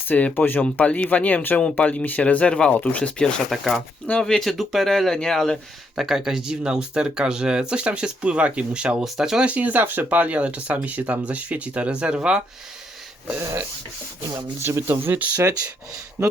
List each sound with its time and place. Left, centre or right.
0.1 s speech: left
3.5 s speech: centre
4.0 s speech: centre
6.0 s speech: centre
9.5 s speech: right
14.6 s speech: right
14.8 s speech: right
16.2 s speech: right